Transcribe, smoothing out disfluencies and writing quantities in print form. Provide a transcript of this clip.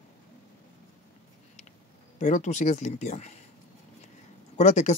Pero tú sigues limpiando. Acuérdate que